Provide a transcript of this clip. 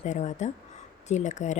తర్వాత జీలకర్ర.